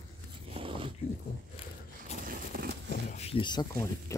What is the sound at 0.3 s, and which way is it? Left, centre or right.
Biting, right.